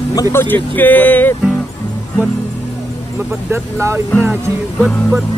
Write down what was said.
មិនដូចជាគេ ពិតមិនប្រឌិតឡើយណាជីវិតពិត។